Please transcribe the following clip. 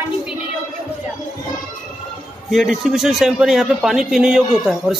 पानी पीने योग्य हो जाता है। ये डिस्ट्रीब्यूशन सैंपल यहाँ पे पानी पीने योग्य होता है और।